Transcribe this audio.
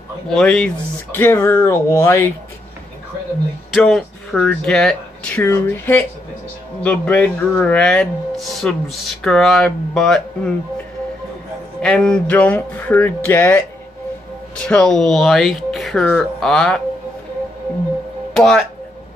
Please give her a like. Don't forget to hit the big red subscribe button. And don't forget to like her up. But